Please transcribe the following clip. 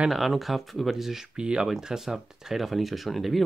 Keine Ahnung habt über dieses Spiel, aber Interesse habt, Trailer verlinke ich euch schon in der Video.